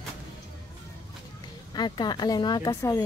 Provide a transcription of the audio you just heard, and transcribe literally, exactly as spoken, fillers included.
Acá, a la nueva casa de